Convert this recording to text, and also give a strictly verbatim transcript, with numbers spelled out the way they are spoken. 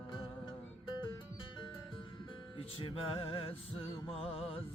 İçime sığmaz.